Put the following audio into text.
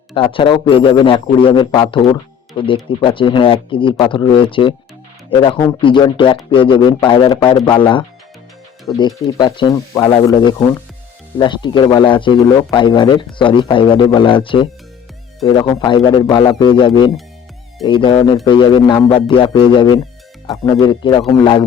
তাছাড়াও পেয়ে যাবেন অ্যাকোয়ারিয়ামের পাথর। তো দেখতেই পাচ্ছেন এখানে 1 কেজির পাথর রয়েছে। এরকম পিজন ট্যাগ পেয়ে যাবেন, পায়রার পায়ের বালা। তো দেখতেই পাচ্ছেন বালাগুলো দেখুন, প্লাস্টিকের বালা আছে এগুলো, ফাইবারের, সরি ফাইবারের বালা আছে। তো এরকম ফাইবারের বালা পেয়ে যাবেন, এই ধরনের পেয়ে যাবেন, নাম্বার দেওয়া পেয়ে যাবেন। আপনাদের কীরকম লাগবে।